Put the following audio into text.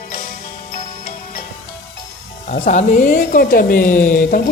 ศาลนี้ก็จะมีทั้งผู้